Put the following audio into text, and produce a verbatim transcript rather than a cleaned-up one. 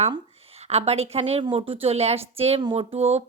আবার এখানে মোটু চলে আসছে, মোটুও।